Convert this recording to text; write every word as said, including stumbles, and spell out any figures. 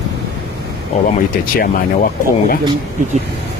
Oba muyite chairman owa Kunga.